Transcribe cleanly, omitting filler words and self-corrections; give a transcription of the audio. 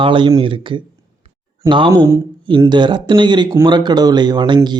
ஆலயம் இருக்குது. நாமும் இந்த ரத்தினகிரி குமரக்கடவுளை வணங்கி